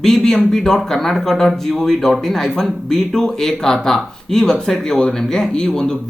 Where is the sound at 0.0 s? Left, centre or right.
Centre.